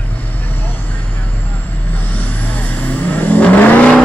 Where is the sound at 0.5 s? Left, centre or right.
Left.